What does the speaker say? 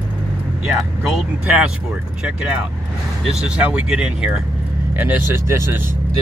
Yeah, golden passport. Check it out. This is how we get in here. And this is.